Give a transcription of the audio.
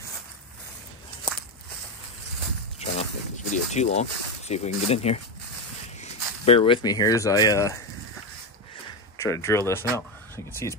Try not to make this video too long. See if we can get in here. Bear with me here as I try to drill this out. You can see it's